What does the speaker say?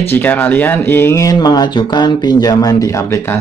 Jika kalian ingin mengajukan pinjaman di aplikasi